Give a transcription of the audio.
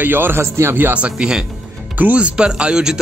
कई और हस्तियां भी आ सकती हैं। क्रूज पर आयोजित।